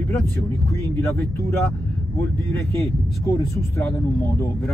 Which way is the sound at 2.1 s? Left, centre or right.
Centre.